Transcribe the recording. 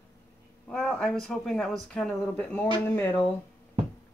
Well, I was hoping that was kind of a little bit more in the middle.